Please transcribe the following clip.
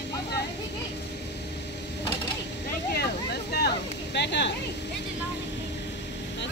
Thank you. Let's go. Back up. It did not hit me.